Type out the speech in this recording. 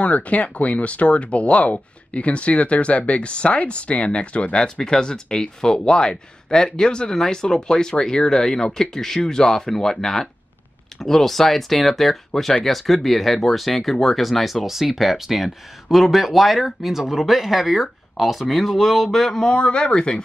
Corner Camp Queen with storage below, you can see that there's that big side stand next to it. That's because it's 8 foot wide. That gives it a nice little place right here to, you know, kick your shoes off and whatnot. Little side stand up there, which I guess could be a headboard stand, could work as a nice little CPAP stand. A little bit wider means a little bit heavier, also means a little bit more of everything.